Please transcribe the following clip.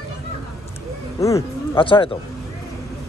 अच्छा है तो।